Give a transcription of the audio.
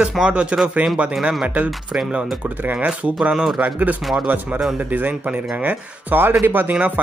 Smart வாட்சோட frame பார்த்தீங்கன்னா metal ஃப்ரேமில் வந்து கொடுத்துருக்காங்க. சூப்பரான ஒரு rugged smart watch மாதிரி வந்து டிசைன் பண்ணியிருக்காங்க. ஸோ ஆல்ரெடி பார்த்தீங்கன்னா